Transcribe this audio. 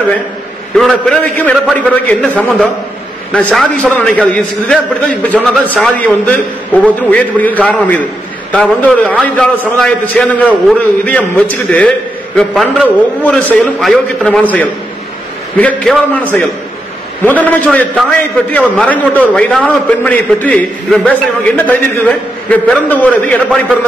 இவனோட பிறவிக்கும் எடப்பாடி பிறவிக்கும் என்ன சம்பந்தம்? நான் சாதி சொல்ல நினைக்காது. இதுதான் இப்படிதான் இப்ப சொன்னாதான் சாதியை வந்து ஒவ்வொருத்தரும் உயர்த்தி பிடிக்கிறது காரணம். இது தான் வந்து ஒரு ஆதிதிராவிட சமுதாயத்தை சேர்ந்துங்கிற ஒரு இதையை வச்சுக்கிட்டு இவன் பண்ற ஒவ்வொரு செயலும் அயோக்கியத்தனமான செயல், மிக கேவலமான செயல். முதலமைச்சருடைய தாயை பற்றி அவர் மறைந்து விட்ட ஒரு வயதான ஒரு பெண்மணியை பற்றி இவன் பேசுற இவனுக்கு என்ன தகுதி இருக்குது? இவன் பிறந்த ஊர் எது? எடப்பாடி பிறந்த